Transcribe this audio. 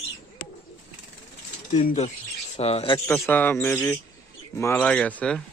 তিনটা ছা, একটা ছা মেবি মারা গেছে।